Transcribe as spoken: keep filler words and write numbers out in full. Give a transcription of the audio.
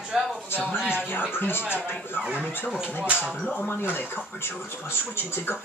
It's amazing how appreciative people are when we tell them they can save a lot of money on their car insurance by switching to Geico.